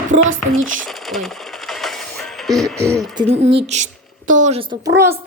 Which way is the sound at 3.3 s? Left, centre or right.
Right.